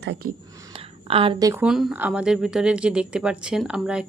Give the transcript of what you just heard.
থাকি। আর দেখুন আমাদের ভিতরে যে দেখতে পাচ্ছেন আমরা।